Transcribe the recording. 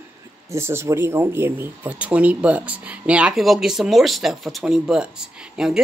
This is what he gonna give me for 20 bucks. Now I can go get some more stuff for 20 bucks. Now this.